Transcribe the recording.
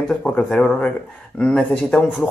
Porque el cerebro necesita un flujo.